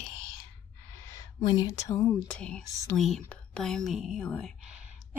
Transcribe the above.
When you're told to sleep by me or